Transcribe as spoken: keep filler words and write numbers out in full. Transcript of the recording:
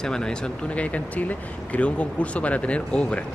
Se llama Nemesio Antúnez, que hay acá en Chile, creó un concurso para tener obras.